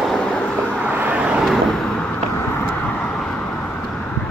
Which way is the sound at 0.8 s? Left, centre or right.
Right.